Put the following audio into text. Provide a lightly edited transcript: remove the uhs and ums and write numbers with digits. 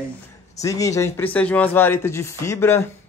Seguinte, a gente precisa de umas varetas de fibra.